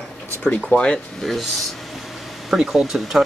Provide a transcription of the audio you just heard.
It's pretty quiet. There's pretty cold to the touch.